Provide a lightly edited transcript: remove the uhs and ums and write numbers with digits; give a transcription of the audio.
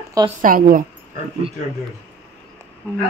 କଷା ଗୁଆ।